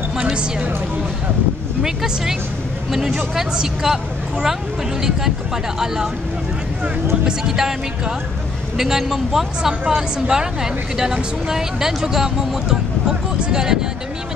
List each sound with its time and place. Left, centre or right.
0.2 s music: right
1.8 s speech: centre
7.2 s speech: centre